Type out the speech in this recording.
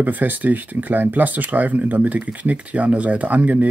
Befestigt, einen kleinen Plastestreifen in der Mitte geknickt, hier an der Seite angenäht.